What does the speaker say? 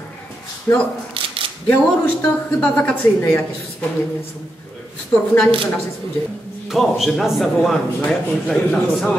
No, Białoruś to chyba wakacyjne jakieś wspomnienia są w porównaniu do naszej spółdzielni. To, że nas zawołano na tą samą